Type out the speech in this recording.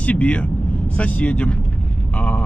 Себе, соседям.